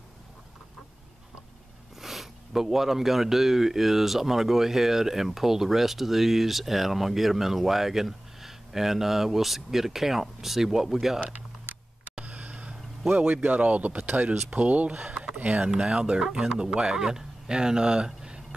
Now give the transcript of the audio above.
But what I'm going to do is I'm going to go ahead and pull the rest of these, and I'm going to get them in the wagon, and we'll get a count, see what we got. Well, we've got all the potatoes pulled, and now they're in the wagon, and